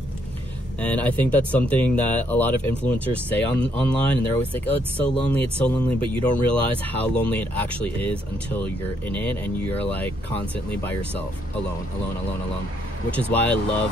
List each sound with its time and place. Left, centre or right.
0.7 s speech: centre
13.1 s speech: centre